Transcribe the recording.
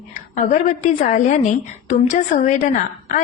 अगरबत्ती जाळल्याने तुमच्या संवेदना.